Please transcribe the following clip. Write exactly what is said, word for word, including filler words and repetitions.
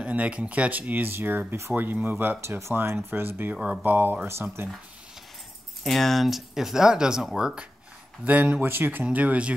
And they can catch easier before you move up to a flying frisbee or a ball or something. And if that doesn't work, then what you can do is you